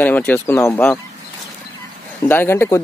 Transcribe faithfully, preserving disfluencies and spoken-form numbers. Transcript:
ఏమైనా చేసుకుందాం అబ్బా, దానికంటే కొద్ది.